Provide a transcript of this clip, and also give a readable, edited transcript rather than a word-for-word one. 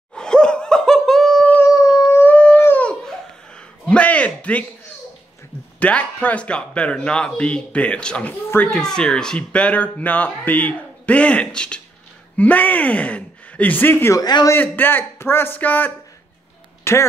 Man, Dak Prescott better not be benched. I'm freaking serious. He better not be benched. Man, Ezekiel Elliott, Dak Prescott, Terry.